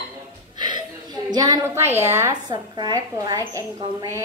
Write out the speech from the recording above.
Jangan lupa ya, subscribe, like, and comment.